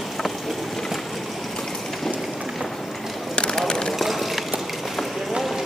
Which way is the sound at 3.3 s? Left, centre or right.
Left.